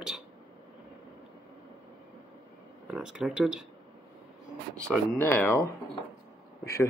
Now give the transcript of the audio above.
And that's connected. So now we should